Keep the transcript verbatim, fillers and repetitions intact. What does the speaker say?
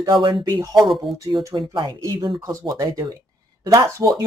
Go and be horrible to your twin flame, even because what they're doing. But that's what